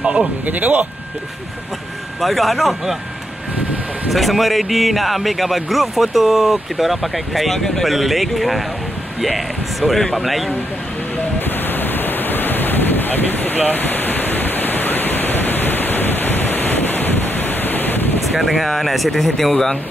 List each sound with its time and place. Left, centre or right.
0.0 s speech: right
0.5 s speech: right
2.2 s speech: centre
4.1 s speech: centre
7.9 s speech: centre
11.3 s thunder: left
13.7 s pink noise: left
18.2 s speech: centre